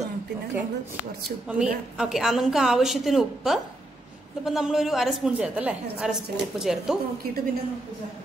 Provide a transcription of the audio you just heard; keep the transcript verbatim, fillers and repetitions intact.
പിന്നെ നമ്മൾ കുറച്ച് മമ്മി, ഓക്കെ, നിങ്ങൾക്ക് ആവശ്യത്തിന് ഉപ്പ്. ഇതിപ്പം നമ്മളൊരു അര സ്പൂൺ ചേർത്തല്ലേ? അര സ്പൂൺ ഉപ്പ് ചേർത്തു. നോക്കിയിട്ട് പിന്നെ.